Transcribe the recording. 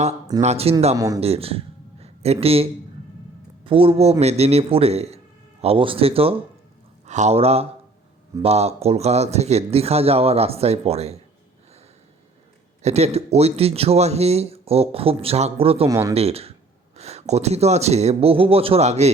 নাচিন্দা মন্দির, এটি পূর্ব মেদিনীপুরে অবস্থিত। হাওড়া বা কলকাতা থেকে দীঘা যাওয়ার রাস্তায় পড়ে। এটি একটি ঐতিহ্যবাহী ও খুব জাগ্রত মন্দির। কথিত আছে, বহু বছর আগে।